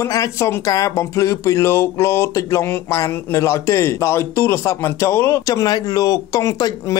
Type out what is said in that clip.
មិនអាចសុំការបំភ្លឺពីលោកឡូតិចឡុងបាននៅឡើយទេ ដោយទូរស័ព្ទមិនចូល។ ចំណែកលោកកុងតិច។